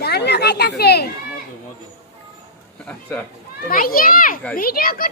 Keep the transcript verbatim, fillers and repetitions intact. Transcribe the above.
আমিও খাইতাছে। আচ্ছা, তোমরা ভাইয়া, খাই। ভিডিও।